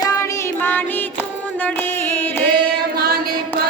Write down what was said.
રાણી માની ચૂંદડી રે. માની.